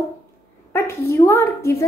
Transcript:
But you are given.